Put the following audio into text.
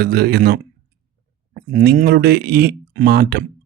എന്ന്. നിങ്ങളുടെ ഈ മാറ്റം.